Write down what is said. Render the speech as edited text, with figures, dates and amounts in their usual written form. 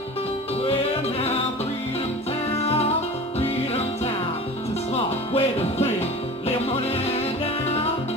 Well, now, Freedom Town, Freedom Town, it's a smart way to think. Lay money down.